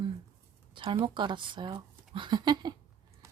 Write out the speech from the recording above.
잘못 깔았어요.